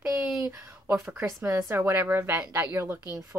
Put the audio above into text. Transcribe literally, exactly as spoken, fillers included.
Or for Christmas or whatever event that you're looking for.